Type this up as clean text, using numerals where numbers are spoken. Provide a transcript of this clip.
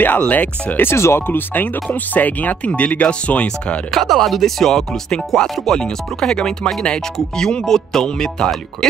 Alexa, esses óculos ainda conseguem atender ligações, cara. Cada lado desse óculos tem 4 bolinhas pro carregamento magnético e um botão metálico.